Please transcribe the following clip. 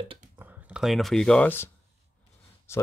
Cleaner for you guys. So